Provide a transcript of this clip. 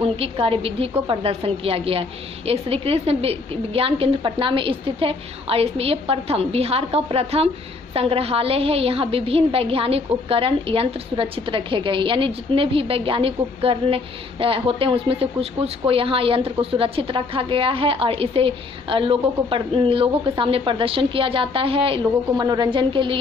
उनकी कार्यविधि को प्रदर्शन किया गया है। ये श्री कृष्ण विज्ञान केंद्र पटना में स्थित है और इसमें ये प्रथम बिहार का प्रथम संग्रहालय है। यहाँ विभिन्न वैज्ञानिक उपकरण यंत्र सुरक्षित रखे गए, यानी जितने भी वैज्ञानिक उपकरण होते हैं उसमें से कुछ कुछ को यहाँ यंत्र को सुरक्षित रखा गया है और इसे लोगों के सामने प्रदर्शन किया जाता है, लोगों को मनोरंजन के लिए।